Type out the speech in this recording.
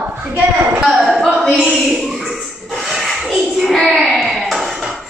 The girl. Not me.